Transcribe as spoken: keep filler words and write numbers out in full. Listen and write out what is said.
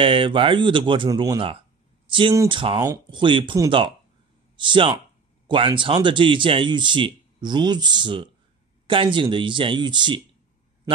在玩玉的过程中呢，经常会碰到像馆藏的这一件玉器如此干净的一件玉器。